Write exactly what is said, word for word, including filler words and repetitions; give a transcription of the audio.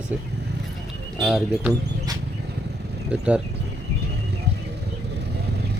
আছে। আর দেখুন এটার।